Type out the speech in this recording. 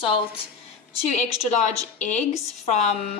Salt, 2 extra large eggs from